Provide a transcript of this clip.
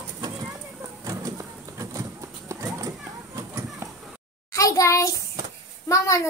Hi guys! ママの。